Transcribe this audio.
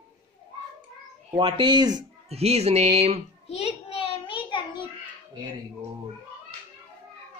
What is his name? His name is Amit. Very good.